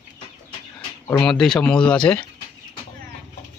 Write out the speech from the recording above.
ওর মধ্যেই সব মধু আছে।